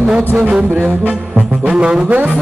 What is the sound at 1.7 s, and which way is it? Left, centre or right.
Music, centre.